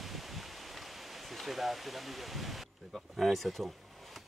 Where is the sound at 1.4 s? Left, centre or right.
Centre.